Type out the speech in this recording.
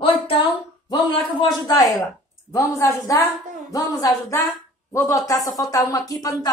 Ou então, vamos lá que eu vou ajudar ela. Vamos ajudar? Vamos ajudar? Vou botar, só falta uma aqui para não dar.